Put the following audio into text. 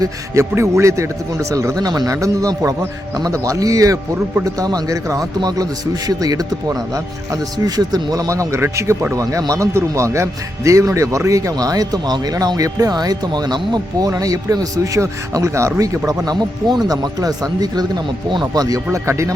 எப்படி ஊழியத்தை எடுத்துக்கொண்டு செல்றது? நம்ம நடந்து தான் போனப்போ நம்ம அந்த வலியை பொருட்படுத்தாமல் அங்கே இருக்கிற ஆத்துமாக்கள் அந்த சுவிசேஷத்தை எடுத்து போனால் தான் அந்த சுவிசேஷத்தின் மூலமாக அவங்க ரட்சிக்கப்படுவாங்க, மனம் திரும்புவாங்க, தேவனுடைய வருகைக்கு அவங்க ஆயத்தமாவாங்க. இல்லைன்னா அவங்க எப்படி ஆயத்தமாவாங்க? நம்ம போனோன்னா எப்படி அவங்க சுவிசேஷம் அவங்களுக்கு அறிவிக்கப்படும்? அப்போ நம்ம போகணும், இந்த மக்களை சந்திக்கிறதுக்கு நம்ம போகணும். அப்போ அது எவ்வளோ கடினம்.